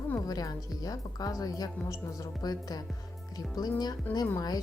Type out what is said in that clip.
Другому варіанті я показую, як можна зробити кріплення, не маючи.